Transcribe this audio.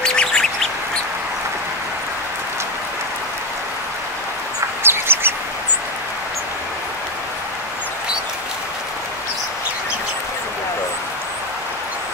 (no speech)